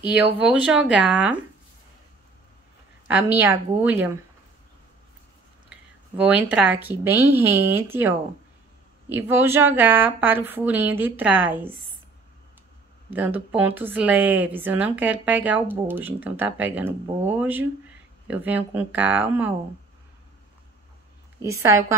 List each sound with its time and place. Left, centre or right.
0.0 s speech: centre
3.3 s a woman's voice: centre
6.1 s a woman's voice: centre
9.1 s a woman's voice: centre
13.1 s a woman's voice: centre
21.4 s a woman's voice: centre